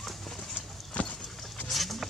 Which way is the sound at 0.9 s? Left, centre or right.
Left.